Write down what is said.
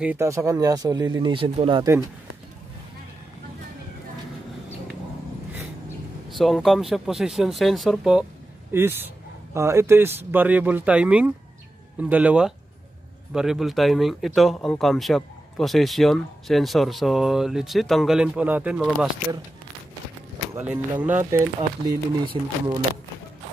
Kita sa kanya, so lilinisin po natin. So ang camshaft position sensor po is ito is variable timing, yung dalawa variable timing. Ito ang camshaft position sensor. So let's see, tanggalin po natin mga master. Tanggalin lang natin at lilinisin ko muna.